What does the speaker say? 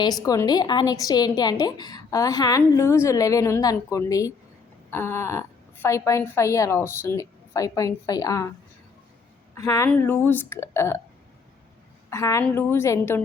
వేసుకోండి. ఆ నెక్స్ట్ ఏంటి అంటే హ్యాండ్ లూజ్ 11 ఉందనుకోండి, 5.5 అలా వస్తుంది. 5.5 హ్యాండ్ లూజ్ ఎంత?